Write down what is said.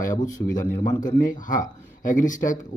पायाभूत सुविधा निर्माण करणे हा ॲग्रीस्टॅक.